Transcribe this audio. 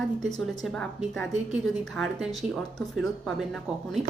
দিতে চলেছে বা আপনি তাদেরকে যদি ধার দেন সেই অর্থ ফেরত পাবেন না কখনোই।